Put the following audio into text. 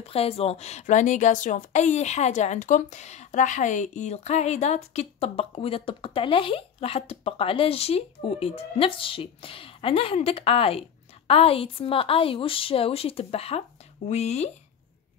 Présent، في la négation، في اي حاجة عندكم راح القاعدة كي تطبق، وإذا طبقت على he راح تطبق على she و it، نفس الشيء. عندك I، I تسمى I وش يتبعها؟ We.